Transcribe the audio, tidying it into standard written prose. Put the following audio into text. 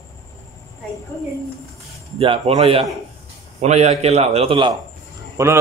Ahí con el... Ya, ponlo ya. Ponlo ya de aquel lado, del otro lado. Ponlo.